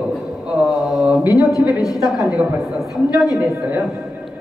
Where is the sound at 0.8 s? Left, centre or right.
Centre.